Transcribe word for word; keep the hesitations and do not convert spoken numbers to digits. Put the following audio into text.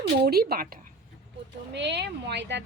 মৌরি বাটা। প্রথমে ময়দা।